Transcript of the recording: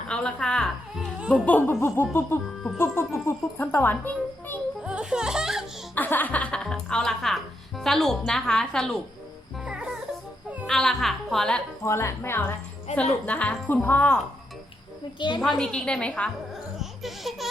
เอาละค่ะปุ๊บปุ๊บปุ๊บปุ๊บปุ๊บปุ๊บปุ๊บปุ๊บปุ๊บปุ๊บปุ๊บปุ๊บทำตะวันปิ้งปิ้ง เอาละค่ะ สรุปนะคะ สรุป เอาละค่ะ พอแล้วพอแล้วไม่เอาแล้วสรุปนะคะ คุณพ่อ เมื่อกี้ คุณพ่อมีกิ๊กได้ไหมคะ